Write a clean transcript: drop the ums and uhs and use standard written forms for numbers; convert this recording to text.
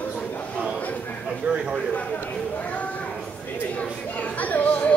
A very hard airport. Hello.